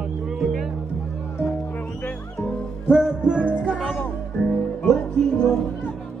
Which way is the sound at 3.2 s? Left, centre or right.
Right.